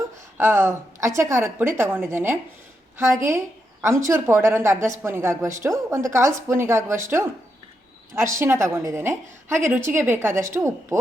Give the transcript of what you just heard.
ಅಚ್ಚ ಖಾರದ ಪುಡಿ ತಗೊಂಡಿದ್ದೇನೆ. ಹಾಗೆ ಅಮ್ಚೂರ್ ಪೌಡರ್ ಒಂದು ಅರ್ಧ ಸ್ಪೂನಿಗಾಗುವಷ್ಟು, ಒಂದು ಕಾಲು ಸ್ಪೂನಿಗಾಗುವಷ್ಟು ಅರಿಶಿನ ತಗೊಂಡಿದ್ದೇನೆ. ಹಾಗೆ ರುಚಿಗೆ ಬೇಕಾದಷ್ಟು ಉಪ್ಪು.